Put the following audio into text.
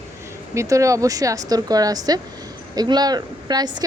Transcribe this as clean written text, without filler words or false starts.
ভিতরে অবশ্যই আস্তর করা আছে। এগুলার প্রাইস।